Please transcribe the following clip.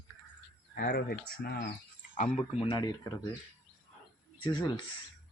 Aero ஹெட்ஸ்னால் அம்புக்கு முன்னாடி இருக்கிறது. சிசில்ஸ்.